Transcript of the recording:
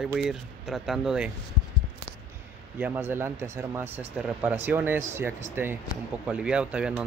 Ahí voy a ir tratando de ya más adelante hacer más reparaciones, ya que esté un poco aliviado. Todavía no.